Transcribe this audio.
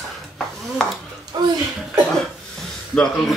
No, I can't go.